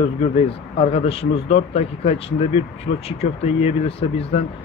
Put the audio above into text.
Özgür'deyiz. Arkadaşımız 4 dakika içinde 1 kilo çiğ köfte yiyebilirse bizden